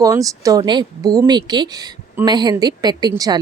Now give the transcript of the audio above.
కోన్స్తోనే భూమికి మెహందీ పెట్టించాలి.